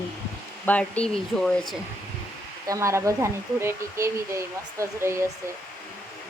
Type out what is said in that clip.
બહાર ટીવી જોવે છે. તમારા બધાની ધૂળેટી કેવી રહી? મસ્ત જ રહી હશે.